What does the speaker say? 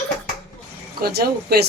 కొంచెం ఉప్పు.